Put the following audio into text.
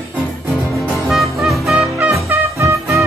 (no speech)